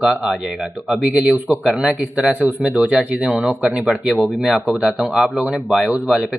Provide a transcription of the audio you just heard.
का आ जाएगा। तो अभी के लिए उसको करना किस तरह से, उसमें दो चार चीज़ें ऑन ऑफ करनी पड़ती है, वो भी मैं आपको बताता हूँ। आप लोगों ने बायोस वाले पे